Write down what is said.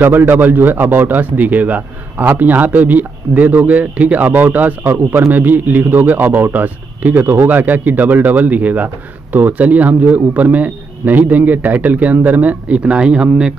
Double double जो है about us दिखेगा। आप यहाँ पे भी दे दोगे, ठीक है, अबाउट अस, और ऊपर में भी लिख दोगे अबाउट अस, ठीक है। तो होगा क्या कि डबल डबल दिखेगा। तो चलिए हम जो है ऊपर में नहीं देंगे टाइटल के अंदर में, इतना ही हमने।